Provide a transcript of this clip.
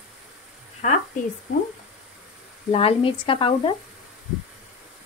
Half tea spoon लाल मिर्च का powder.